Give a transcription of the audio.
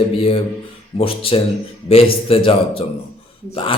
বিয়ে বসছেন বেহেশতে যাওয়ার জন্য। তো।